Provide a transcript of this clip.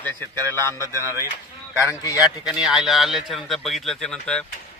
शेतकऱ्याला अंदाज देणार आहे, कारण की या ठिकाणी आल्याच्या नंतर, बघितल्याच्या नंतर.